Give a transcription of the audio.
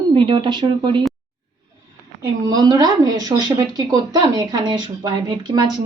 ভিডিওটা শুরু করি। বন্ধুরা, সর্ষে ভেটকি করতে আমি এখানে ভেটকি মাছ।